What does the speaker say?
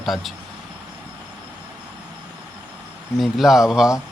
আজ। মেঘলা আবহাওয়া।